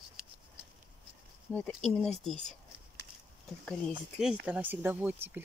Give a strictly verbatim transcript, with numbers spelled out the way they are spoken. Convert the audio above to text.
Но это именно здесь. Только лезет, лезет, она всегда в оттепель.